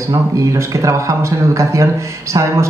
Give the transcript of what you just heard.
¿No? Y los que trabajamos en educación sabemos.